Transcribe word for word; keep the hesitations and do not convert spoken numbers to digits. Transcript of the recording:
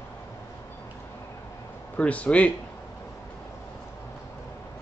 Pretty sweet.